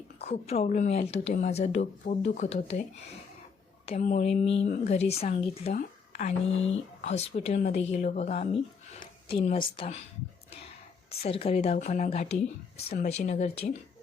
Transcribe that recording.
खूप प्रॉब्लेम यायला होते, माझं पोट दुखत होतं आहे. त्यामुळे मी घरी सांगितलं आणि हॉस्पिटलमध्ये गेलो बघा आम्ही 3 वाजता, सरकारी दवाखाना घाटी संभाजीनगरची.